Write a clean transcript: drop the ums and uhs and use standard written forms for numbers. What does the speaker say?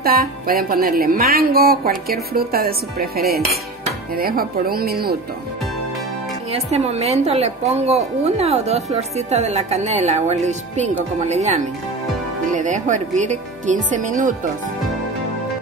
Pueden ponerle mango, cualquier fruta de su preferencia. Le dejo por un minuto. En este momento le pongo una o dos florcitas de la canela o el ishpingo, como le llamen. Y le dejo hervir 15 minutos.